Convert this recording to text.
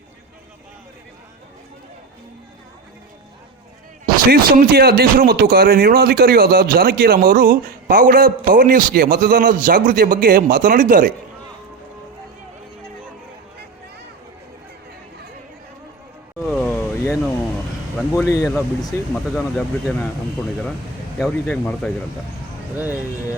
Sweep ಸಮಿತಿಯ ಅಧ್ಯಕ್ಷರು ಮತ್ತು ಕಾರ್ಯನಿರ್ವಹಣಾಧಿಕಾರಿಯೂ ಆದ ಜಾನಕಿರಾಮ್ ಅವರು ಪಾವಗಡ ಪವರ್ ನ್ಯೂಸ್ಗೆ ಮತದಾನ ಜಾಗೃತಿಯ ಬಗ್ಗೆ ಮಾತನಾಡಿದ್ದಾರೆ. ಏನು ರಂಗೋಲಿ ಎಲ್ಲ ಬಿಡಿಸಿ ಮತದಾನ ಜಾಗೃತಿಯನ್ನು ಹಮ್ಮಿಕೊಂಡಿದ್ದೀರಾ, ಯಾವ ರೀತಿಯಾಗಿ ಮಾಡ್ತಾ ಇದ್ದೀರಂತ? ಅದೇ.